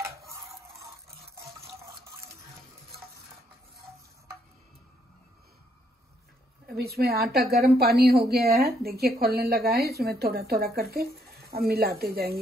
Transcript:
अब इसमें आटा गर्म पानी हो गया है, देखिए खोलने लगा है। इसमें थोड़ा थोड़ा करके अब मिलाते जाएंगे।